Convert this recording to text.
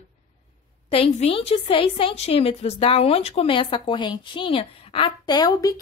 Tem 26 centímetros, da onde começa a correntinha até o biquinho.